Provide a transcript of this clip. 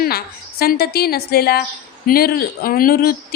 संतती नसलेला निवृत्ती.